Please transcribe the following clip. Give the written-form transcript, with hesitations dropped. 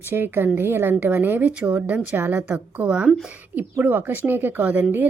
చేయకండి. ఇలాంటివనేవి చూడడం చాలా తక్కువ. ఇప్పుడు ఒక స్నేకే కాదండి.